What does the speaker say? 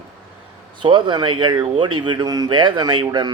சோதனைகள் ஓடிவிடும் வேதனையுடன்.